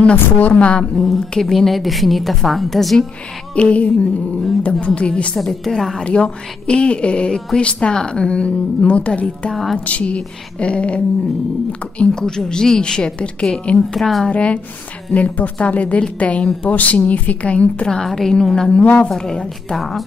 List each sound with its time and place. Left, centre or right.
0.1 s a woman's voice: left
0.9 s a woman's voice: centre
3.5 s a woman's voice: left
5.4 s a woman's voice: centre
6.0 s a woman's voice: left
9.5 s a woman's voice: centre
9.8 s a woman's voice: left
12.1 s a woman's voice: centre
13.9 s a woman's voice: centre
14.3 s a woman's voice: left
17.8 s a woman's voice: centre